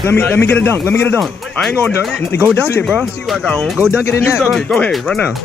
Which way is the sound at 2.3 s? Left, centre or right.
Left.